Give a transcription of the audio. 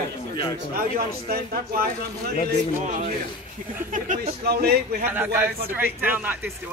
Now you understand that's why I'm hurrying come here. If we slowly, we have to wait for the big down like this, do.